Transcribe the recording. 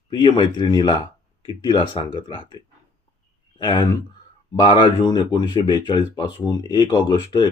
प्रिय मैत्रिणीला किट्टीला सांगत राहते. And 12 June 1942पासून 1 August.